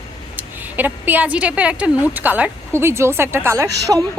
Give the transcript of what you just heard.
এটা পেঁয়াজি টাইপের একটা নুট কালার, খুবই জোস একটা কালার।